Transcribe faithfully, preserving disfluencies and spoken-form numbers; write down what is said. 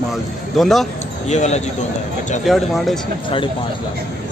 माल जी दोंदा। ये वाला जी दोंदा है, कच्चा। क्या डिमांड है इसकी? साढ़े पाँच लाख।